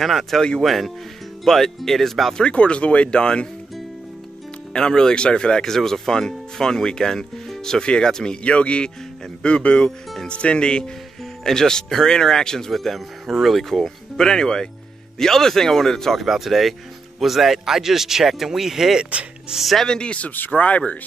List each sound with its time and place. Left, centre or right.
0.0 s speech: centre
2.3 s speech: left
4.7 s speech: centre
5.7 s speech: centre
7.8 s speech: left
8.5 s speech: left
11.4 s speech: centre
16.2 s speech: centre
19.9 s speech: left
20.2 s speech: left